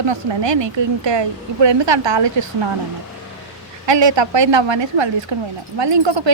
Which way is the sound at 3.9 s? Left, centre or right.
Right.